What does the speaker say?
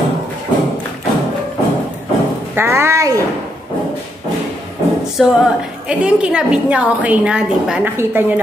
Tay! So, ito yung kinabit niya, okay na, di ba? Nakita niyo na.